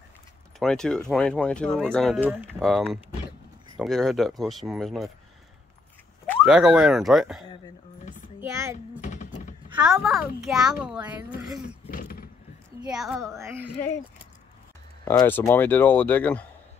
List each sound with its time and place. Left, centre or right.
0.6 s speech: centre
6.2 s speech: centre
8.4 s a child's voice: centre
9.0 s a sound: left
9.8 s speech: centre
11.9 s vehicle: left
12.8 s a child's voice: centre
15.0 s speech: centre